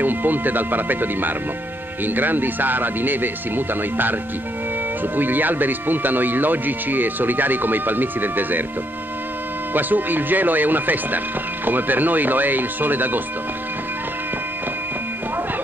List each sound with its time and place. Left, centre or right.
0.0 s speech: right
9.8 s speech: right